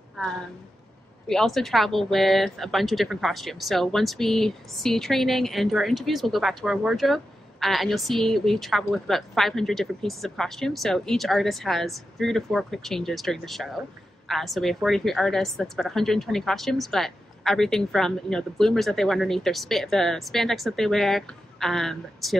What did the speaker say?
We also travel with a bunch of different costumes. So once we see training and do our interviews, we'll go back to our wardrobe. And you'll see we travel with about 500 different pieces of costume. So each artist has 3 to 4 quick changes during the show. So we have 43 artists, that's about 120 costumes, but everything from, you know, the bloomers that they wear underneath the spandex that they wear, to